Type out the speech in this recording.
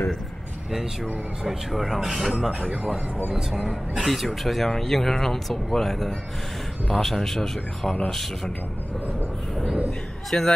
连休，所以车上人满为患。我们从第9车厢硬生生走过来的，跋山涉水花了10分钟。现在。